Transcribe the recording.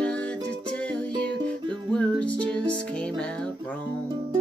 Tried to tell you, the words just came out wrong.